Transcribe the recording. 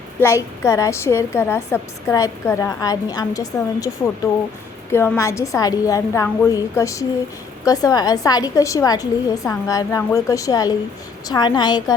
Like करा, share करा, subscribe करा आणि आमच्या सर्वांचे फोटो किंवा माझी साडी आणि रांगोळी साडी कशी वाटली हे सांगा. रांगोळी कशी आली, छान आहे का?